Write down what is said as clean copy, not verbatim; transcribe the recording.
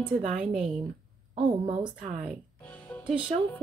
To thy name, O Most High, to show